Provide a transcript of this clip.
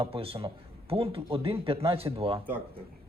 Написано. Пункт 1.15.2. Так.